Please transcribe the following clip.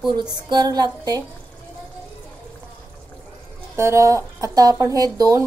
रुचकर लागते. तर आता आपण हे 2